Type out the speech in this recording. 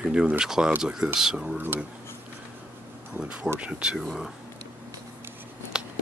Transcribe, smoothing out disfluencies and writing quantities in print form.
You can do when there's clouds like this, so we're really, really fortunate to.